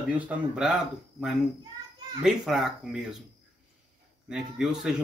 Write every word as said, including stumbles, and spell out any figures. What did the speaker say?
A Deus está nublado, mas não, bem fraco mesmo. Né? Que Deus seja